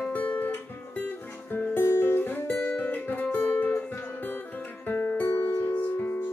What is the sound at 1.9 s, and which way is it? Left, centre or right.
Guitar, left.